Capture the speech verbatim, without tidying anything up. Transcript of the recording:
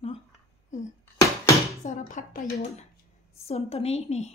เนาะ สารพัดประโยชน์ ส่วนตัวนี้นี่